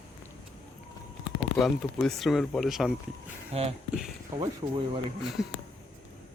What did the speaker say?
অক্লান্ত পরিশ্রমের পরে শান্তি। হ্যাঁ, সবাই শোবো এবার এখানে।